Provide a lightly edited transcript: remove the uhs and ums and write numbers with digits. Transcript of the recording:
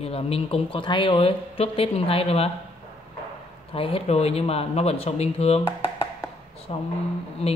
Như là mình cũng có thay rồi, trước Tết mình thay rồi mà, thay hết rồi nhưng mà nó vẫn sống bình thường. Xong mình.